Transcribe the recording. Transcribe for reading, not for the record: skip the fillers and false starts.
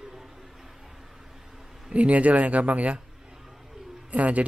Ini aja lah yang gampang ya. Ya, jadi.